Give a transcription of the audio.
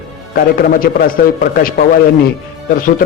कार्यक्रमाचे प्रास्ताविक प्रकाश पवार यांनी तर सूत्र.